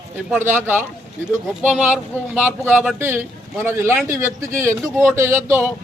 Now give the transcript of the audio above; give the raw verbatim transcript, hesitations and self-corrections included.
ఇప్పటిదాకా ఇది గొప్ప మార్పు మార్పు కాబట్టి మనకు ఇలాంటి వ్యక్తికి ఎందుకు ఓటు వేయొద్దో.